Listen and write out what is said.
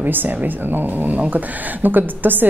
Visiem, nu, un kad tas ir.